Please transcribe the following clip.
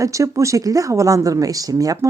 Açıp bu şekilde havalandırma işlemi yapmamız.